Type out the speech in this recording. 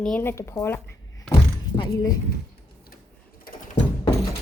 นี้น่าจะพอละ ไปเลย